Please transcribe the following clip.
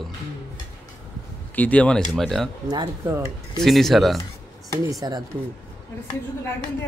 কি দিয়ে বানাইছে মা এটা? নারকেল। চিনি ছাড়া? চিনি ছাড়া দুধ।